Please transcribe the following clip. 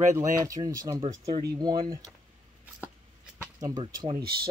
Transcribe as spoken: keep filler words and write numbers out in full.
Red Lanterns, number thirty-one, number twenty-seven.